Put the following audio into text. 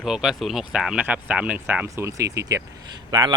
โทรก็ 063 นะครับ 313 0447 ร้านเรา